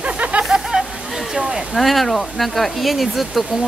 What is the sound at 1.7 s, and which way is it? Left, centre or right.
Speech, centre.